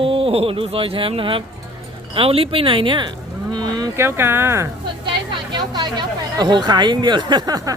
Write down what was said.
ดูซอยแชมป์นะครับ เอารีบไปไหนเนี่ยแก้วกา สนใจสั่งแก้วกาแก้วไฟ โอ้โห ขายอย่างเดียว